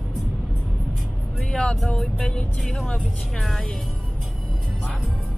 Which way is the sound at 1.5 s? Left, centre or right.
Centre.